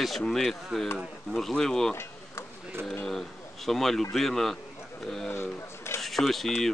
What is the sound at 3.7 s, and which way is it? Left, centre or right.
Speech, centre.